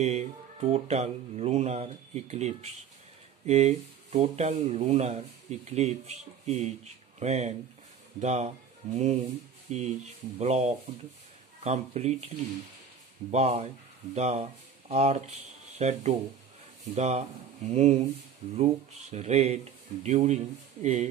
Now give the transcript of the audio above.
A total lunar eclipse. A total lunar eclipse is when the moon is blocked completely by the Earth's shadow. The moon looks red during a